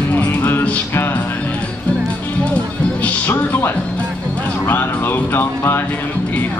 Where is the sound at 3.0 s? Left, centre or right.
Left.